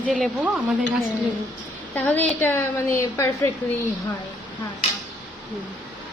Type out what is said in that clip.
যে লেবু, আমাদের গাছের লেবু। তাহলে এটা মানে পারফেক্টলি হয়। হ্যাঁ।